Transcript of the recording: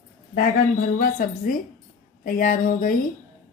बैगन भरुआ सब्ज़ी तैयार हो गई।